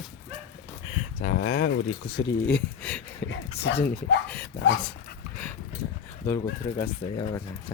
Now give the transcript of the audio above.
자, 우리 구슬이 수준이 나와서 놀고 들어갔어요. 자.